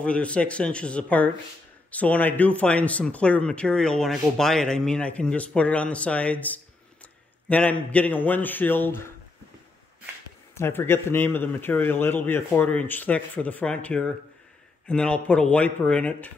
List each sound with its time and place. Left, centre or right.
0.0 s speech: centre
10.5 s speech: centre